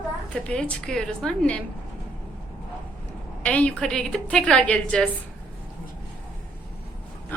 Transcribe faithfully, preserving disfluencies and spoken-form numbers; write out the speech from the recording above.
Tepeye çıkıyoruz annem. En yukarıya gidip tekrar geleceğiz.